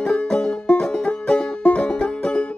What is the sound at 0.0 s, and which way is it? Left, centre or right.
Music, centre.